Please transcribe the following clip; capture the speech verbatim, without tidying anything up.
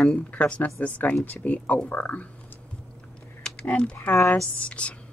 Christmas is going to be over and past.